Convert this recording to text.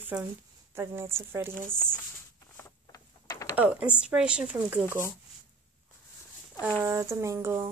From Five Nights at Freddy's. Oh, inspiration from Google. The Mangle.